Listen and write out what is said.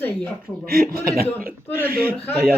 Це є. А що вам? Коридор, коридор, хата. Та я.